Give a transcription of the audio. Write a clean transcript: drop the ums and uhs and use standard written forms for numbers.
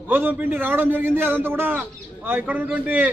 గోధుమ పిండి రావడం జరిగింది. అదంతా కూడా ఇక్కడ ఉన్నటువంటి